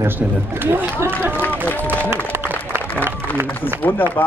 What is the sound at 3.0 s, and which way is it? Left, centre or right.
Run, right.